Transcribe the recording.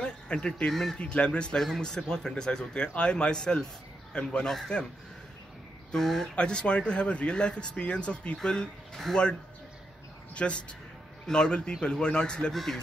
Entertainment की glamorous life, हम उससे बहुत fantasise होते हैं। I myself am one of them. तो I just wanted to have a real life experience of people who are just normal people, who are not celebrities.